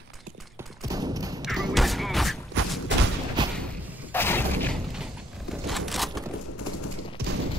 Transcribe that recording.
Throwing smoke.